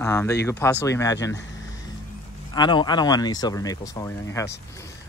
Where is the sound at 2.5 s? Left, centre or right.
Centre.